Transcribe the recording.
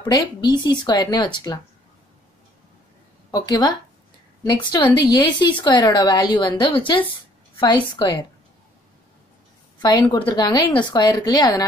அப்படியே பிசி ஸ்கொயர்னே வச்சுக்கலாம். ஓகேவா? நெக்ஸ்ட் வந்து ஏசி ஸ்கொயரோட வேல்யூ வந்து which is 5 square. 5 கொடுத்துருக்காங்க, இங்கே ஸ்கொயர் இருக்கு இல்லையா, அதனால.